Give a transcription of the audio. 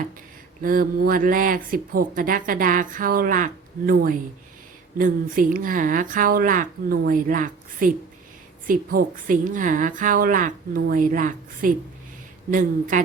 เริ่มงวดแรก 16 กรกฎาคมเข้าหลักหน่วย 1 สิงหาเข้าหลักหน่วยหลัก 10 16 สิงหาเข้าหลักหน่วยหลัก 10 1 กัน